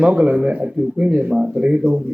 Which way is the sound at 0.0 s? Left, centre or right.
Right.